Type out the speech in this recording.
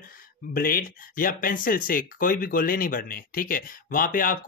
Blade या pencil से कोई भी गोले नहीं भरने, ठीक है। वहाँ पे आपको।